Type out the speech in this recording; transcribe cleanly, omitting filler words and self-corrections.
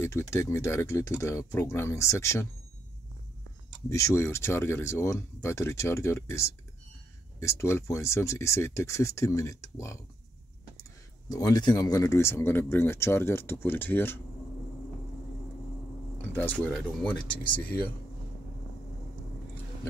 It will take me directly to the programming section. Be sure your charger is on. Battery charger is 12.7. It say it takes 15 minutes. Wow. The only thing I'm going to do is I'm going to bring a charger to put it here. And that's where I don't want it. You see here. Let